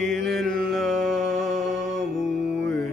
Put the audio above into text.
In love with.